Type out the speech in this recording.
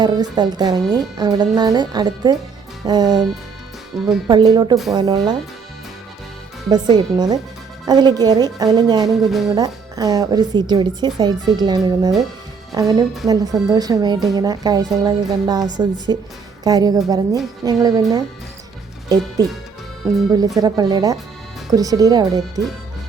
വേറൊരു സ്ഥലത്തിറങ്ങി. അവിടെ നിന്നാണ് അടുത്ത് പള്ളിയിലോട്ട് പോകാനുള്ള ബസ് കിട്ടുന്നത്. അതിൽ കയറി. അതിൽ ഞാനും കുഞ്ഞും കൂടെ ഒരു സീറ്റ് പിടിച്ച് സൈഡ് സീറ്റിലാണ് ഇരുന്നത്. അവനും നല്ല സന്തോഷമായിട്ടിങ്ങനെ കാഴ്ചകളൊക്കെ കണ്ട് ആസ്വദിച്ച് കാര്യമൊക്കെ പറഞ്ഞ് ഞങ്ങൾ പിന്നെ എത്തി. പുല്ലിച്ചിറ പള്ളിയുടെ കുരിശടിയുടെ അവിടെ എത്തി.